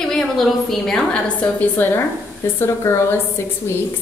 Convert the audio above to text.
We have a little female out of Sophie's litter. This little girl is 6 weeks.